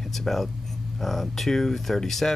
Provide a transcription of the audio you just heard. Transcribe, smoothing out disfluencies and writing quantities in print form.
It's about 2:37.